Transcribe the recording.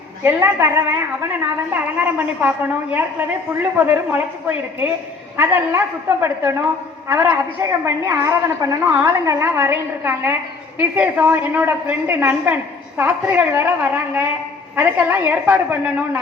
எல்லாம் தர்றவன் அவனை நான் வந்து அலங்காரம் பண்ணி பார்க்கணும். ஏற்கனவே புல்லு புதரு முளைச்சி போயிருக்கு, அதெல்லாம் சுத்தப்படுத்தணும். அவரை அபிஷேகம் பண்ணி ஆராதனை பண்ணணும். ஆளுங்கெல்லாம் வரேன்னு இருக்காங்க. விசேஷம், என்னோட ஃப்ரெண்டு நண்பன் சாஸ்திரிகள் வேற வராங்க, அதுக்கெல்லாம் ஏற்பாடு பண்ணணும்.